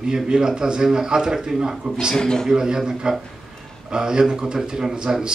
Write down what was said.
Nije bila ta zemlja atraktivna ako bi Srbija bila jednako tretirana zajedno.